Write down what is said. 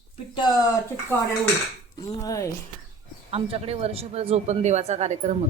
पिट्ट चिटकावण्या म्हणून. होय. आमच्याकडे वर्षभर झोपण देवाचा कार्यक्रम होतो.